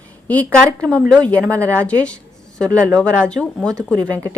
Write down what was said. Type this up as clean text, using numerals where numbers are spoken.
ఈ కార్యక్రమంలో యనమల రాజేష్, సుర్ల లోవరాజు, మోతుకూరి వెంకటేష్.